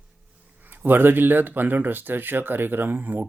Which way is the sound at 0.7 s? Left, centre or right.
Right.